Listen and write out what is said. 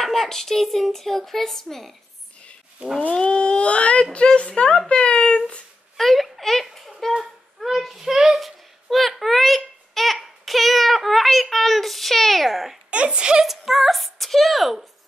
Much days until Christmas. What just happened? My tooth went right, it came out right on the chair. It's his first tooth.